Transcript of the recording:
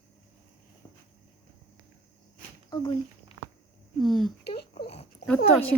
Oguni. Oto.